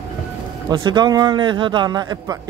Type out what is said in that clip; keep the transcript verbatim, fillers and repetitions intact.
我是刚刚列车到那一百。